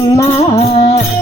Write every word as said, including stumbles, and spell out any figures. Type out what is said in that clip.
నా.